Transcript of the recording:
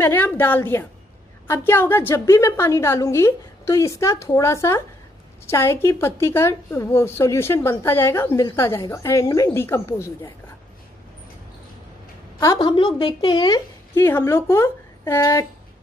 मैंने अब डाल दिया। अब क्या होगा, जब भी मैं पानी डालूंगी तो इसका थोड़ा सा चाय की पत्ती का वो सॉल्यूशन बनता जाएगा, मिलता जाएगा, एंड में डिकम्पोज हो जाएगा। अब हम लोग देखते हैं कि हम लोग को।